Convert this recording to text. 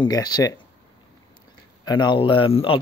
Get it, and I'll